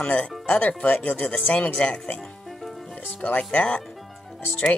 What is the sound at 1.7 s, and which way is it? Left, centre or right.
Speech, left.